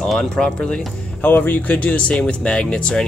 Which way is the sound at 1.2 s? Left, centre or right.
Left.